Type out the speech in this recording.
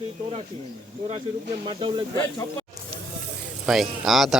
84, 84 રૂપિયા માધવ લખભાઈ. ભાઈ આ.